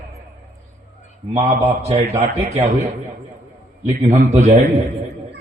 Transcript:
माँ बाप चाहे डांटे क्या हुए, लेकिन हम तो जाएंगे।